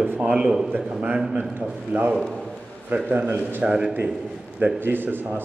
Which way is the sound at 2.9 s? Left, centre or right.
Right.